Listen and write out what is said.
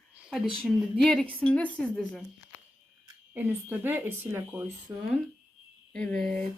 Hadi şimdi diğer ikisini de siz dizin. En üstte de Esila koysun. Evet.